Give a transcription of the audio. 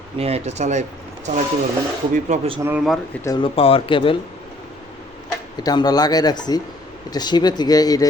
নিয়ে এটা চালাইতে পারবেন। খুবই প্রফেশনাল মার। এটা হলো পাওয়ার কেবল, এটা আমরা লাগাই রাখছি। এটা শিপে থেকে এটা।